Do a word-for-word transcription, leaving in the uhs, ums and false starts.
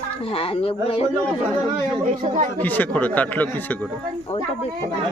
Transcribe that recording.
হ্যাঁ, নিয়ে বুনে কিসে করে কাটলো, কিসে করে? ওইটা দেখতে।